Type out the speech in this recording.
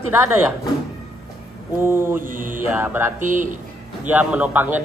Tidak ada ya? Oh iya, berarti dia menopangnya.